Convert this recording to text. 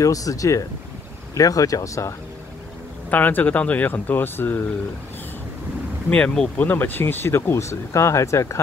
由世界联合绞杀。当然，这个当中也很多是面目不那么清晰的故事。刚刚还在看。